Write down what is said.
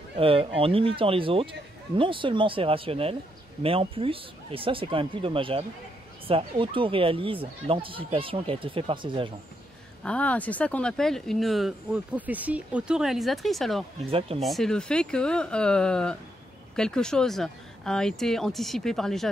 En imitant les autres, non seulement c'est rationnel, mais en plus, et ça c'est quand même plus dommageable, ça auto-réalise l'anticipation qui a été faite par ces agents. Ah, c'est ça qu'on appelle une prophétie autoréalisatrice alors. Exactement. C'est le fait que quelque chose a été anticipé par les